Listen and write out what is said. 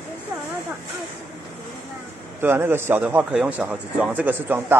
不是有那种爱心瓶吗？对啊，那个小的话可以用小盒子装，这个是装大。